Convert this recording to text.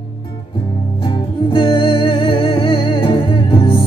Del